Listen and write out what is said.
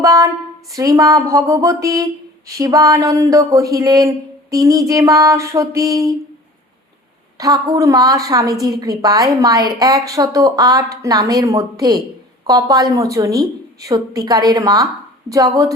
ভগবান শ্রীমা ভগবতী, শিবানন্দ কহিলেন তিনি যে মা সতী। ঠাকুর মা স্বামীজির কৃপায় মায়ের 108 নামের মধ্যে কপালমোচনী সত্যিকারের মা জগৎ।